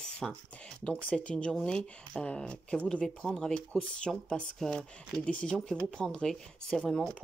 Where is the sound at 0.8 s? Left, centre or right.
Left.